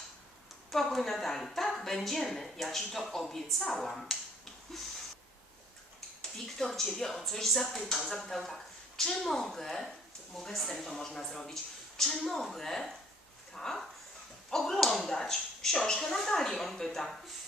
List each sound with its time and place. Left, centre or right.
0.7 s a woman's voice: centre
6.6 s a woman's voice: centre